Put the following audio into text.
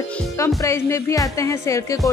कम price में भी आते हैं सेल के।